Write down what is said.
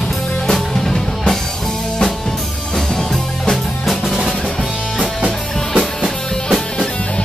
(no speech)